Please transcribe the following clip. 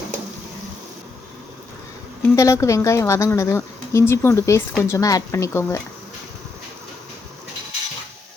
இந்தளவுக்கு வெங்காயம் வதங்கினதும் இஞ்சி பூண்டு பேஸ்ட் கொஞ்சமாக ஆட் பண்ணிக்கோங்க.